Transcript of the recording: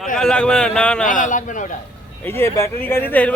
লাগবে না, না না লাগবে না ওটা। এই যে ব্যাটারি গাড়িতে।